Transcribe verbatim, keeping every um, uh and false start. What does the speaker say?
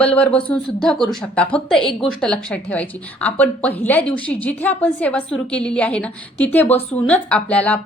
टेबलवर बसून सुद्धा करू शकता. फक्त एक गोष्ट लक्षात ठेवायची, आपण पहिल्या दिवशी जिथे आपण सेवा सुरू केलेली आहे ना, तिथे बसूनच आपल्याला.